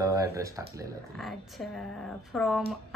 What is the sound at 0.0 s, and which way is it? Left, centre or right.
Speech, centre.